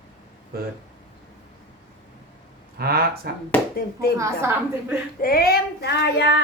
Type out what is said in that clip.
เปิด ห้าสาม เต็มเต็ม หกห้าสามเต็มเลย เต็มตายา